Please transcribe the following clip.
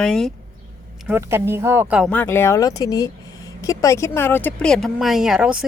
ม รถคันนี้ก็เก่ามากแล้ว แล้วทีนี้ คิดไปคิดมาเราจะเปลี่ยนทำไมอ่ะเราซื้อ